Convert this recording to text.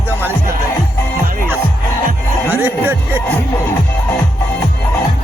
मालिश करताय. मालिश. अरे.